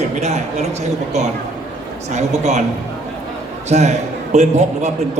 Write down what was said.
ไม่ได้ เราต้องใช้อุปกรณ์ สายอุปกรณ์ ใช่ ปืนพกหรือว่าปืน